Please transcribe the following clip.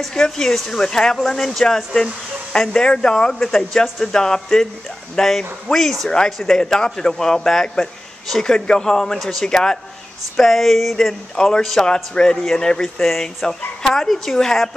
Rescue of Houston with Haviland and Justin and their dog that they just adopted named Weezer. Actually, they adopted a while back, but she couldn't go home until she got spayed and all her shots ready and everything. So how did you happen